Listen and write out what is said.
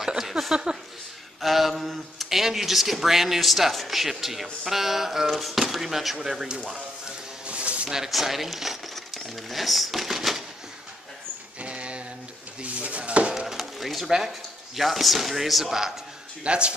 Collective. And you just get brand new stuff shipped to you of pretty much whatever you want. Isn't that exciting? And then this. And the Razorback, Yachts of Razorback. That's